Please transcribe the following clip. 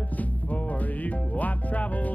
For you, I've traveled.